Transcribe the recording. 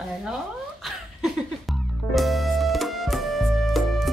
Ja.